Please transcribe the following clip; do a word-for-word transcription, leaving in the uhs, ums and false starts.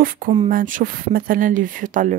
نشوفكم، نشوف مثلا les vues طلعوا.